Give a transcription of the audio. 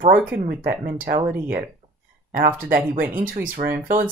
broken with that mentality yet. And after that, he went into his room, fell.